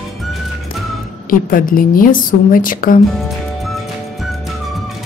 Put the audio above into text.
И по длине сумочка.